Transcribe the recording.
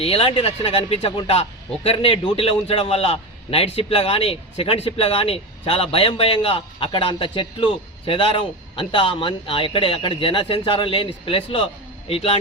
ఎలాంటి రక్షణ కనిపించకుండా ఒకరినే డ్యూటీలో ఉంచడం వల్ల నైట్ షిఫ్ట్లో కానీ సెకండ్ షిఫ్ట్లో కానీ చాలా భయం భయంగా అక్కడ అంత చెట్లు చెదారం అంత అక్కడ జన సంచారం లేని ప్లేస్లో ఇట్లాంటి.